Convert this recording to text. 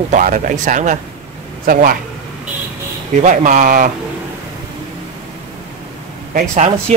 Tỏa được ánh sáng ra ngoài. Vì vậy mà cái ánh sáng nó xiên.